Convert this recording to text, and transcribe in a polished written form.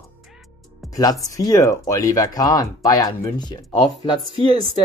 Platz 4, Oliver Kahn, Bayern München. Auf Platz 4 ist der